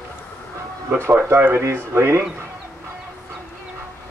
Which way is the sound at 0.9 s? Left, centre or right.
Right.